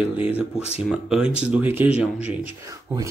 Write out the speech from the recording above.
Beleza, por cima, antes do requeijão, gente. O